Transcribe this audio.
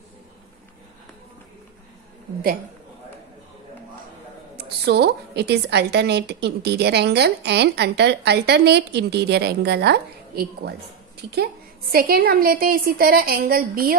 Then so it is alternate interior angle and alternate interior angle are equal. ठीक है, second हम लेते हैं इसी तरह एंगल बी।